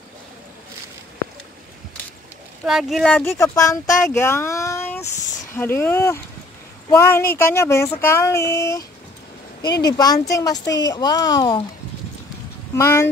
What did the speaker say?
Lagi-lagi ke pantai, guys. Aduh. Wah, ini ikannya banyak sekali. Ini dipancing pasti. Wow.